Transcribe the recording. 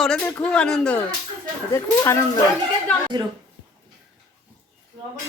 ওদের খুব আনন্দ, ওদের খুব আনন্দ।